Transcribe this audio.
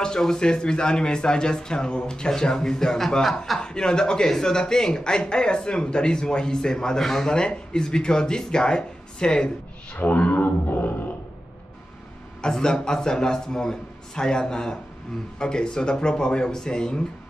Much obsessed with anime, so I just can't catch up with them. But you know, okay. So the thing, I assume the reason why he said "mada mada ne" is because this guy said Sayonara. At the last moment, sayonara. Okay, so the proper way of saying.